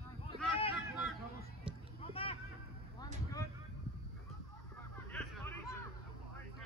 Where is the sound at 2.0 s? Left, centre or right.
Centre.